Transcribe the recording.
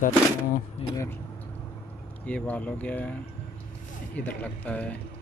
हूँ इधर ये वाल हो गया है, इधर लगता है।